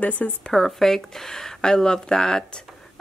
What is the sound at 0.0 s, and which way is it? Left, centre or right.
Speech, left.